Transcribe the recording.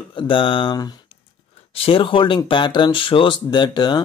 The shareholding pattern shows that